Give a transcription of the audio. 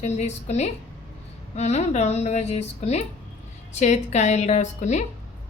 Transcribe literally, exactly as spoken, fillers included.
తీసుకుని మనం రౌండ్గా చేసుకుని చేతికి ఆయిల్ రాసుకుని.